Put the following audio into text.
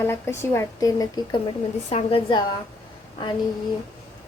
मला कशी वाटते नक्की कमेंटमध्ये सांगत जावा. आणि.